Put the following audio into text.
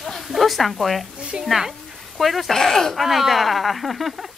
どうしたん声。なあ、声どうしたん？あ、泣いた。